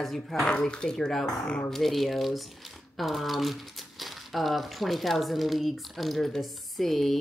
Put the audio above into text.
As you probably figured out from our videos, of 20,000 Leagues Under the Sea.